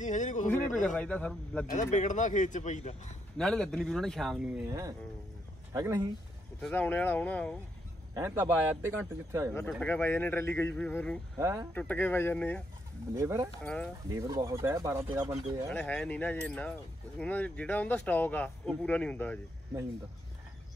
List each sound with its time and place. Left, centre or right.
0.0 s a sound: left
0.8 s speech: centre
1.7 s speech: left
3.3 s speech: centre
4.6 s speech: centre
6.6 s speech: centre
8.1 s speech: centre
9.5 s speech: centre
11.3 s speech: centre
11.7 s speech: centre
13.1 s speech: centre
13.6 s speech: centre
14.0 s speech: centre
15.7 s speech: centre